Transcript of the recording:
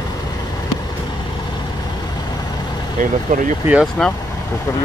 Hey, let's go to UPS now. Let's go to